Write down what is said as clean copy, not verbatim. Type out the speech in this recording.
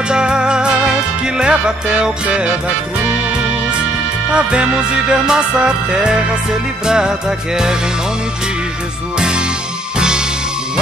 Que leva até o pé da cruz. Havemos de ver nossa terra ser livrada da guerra em nome de Jesus.